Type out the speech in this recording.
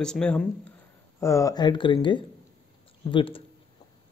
इसमें हम ऐड करेंगे विड्थ।